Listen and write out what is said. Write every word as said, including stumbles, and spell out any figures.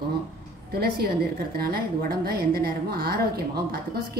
துளசி வந்து இருக்கிறதுனால இது உடம்ப எந்த நேரமும் ஆரோக்கியமாகவும் பார்த்துக்கும்.